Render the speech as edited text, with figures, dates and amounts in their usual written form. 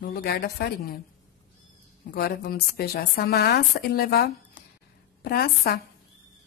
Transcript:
No lugar da farinha. Agora, vamos despejar essa massa e levar pra assar.